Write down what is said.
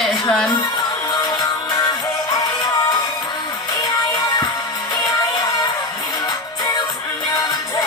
It's fun.